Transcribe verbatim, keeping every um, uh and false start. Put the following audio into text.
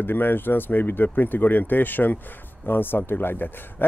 Dimensions, maybe the printing orientation, on something like that.